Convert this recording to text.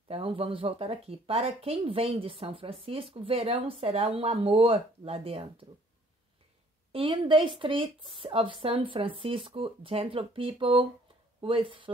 Então, vamos voltar aqui. Para quem vem de São Francisco, verão será um amor lá dentro. In the streets of San Francisco, gentle people with